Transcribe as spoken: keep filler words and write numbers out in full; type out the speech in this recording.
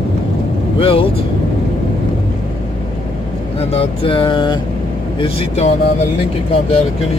Wild. En dat, uh, je ziet dan aan de linkerkant, ja, dat kunnen